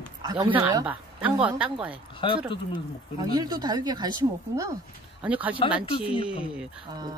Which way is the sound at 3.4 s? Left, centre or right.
Centre.